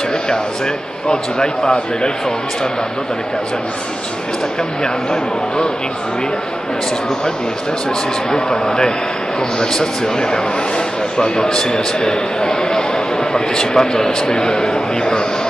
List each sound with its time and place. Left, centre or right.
1.0 s a man's voice: left
4.8 s a man's voice: left
8.3 s a man's voice: left